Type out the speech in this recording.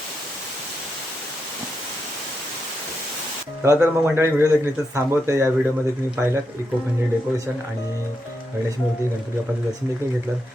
चला तर मग मंडळी, व्हिडिओ देखील इथं थांबवते. या व्हिडिओमध्ये तुम्ही पाहिलात eco friendly decoration आणि गणेश मूर्ती, गणपती बाप्पाचं दर्शन देखील घेतलं.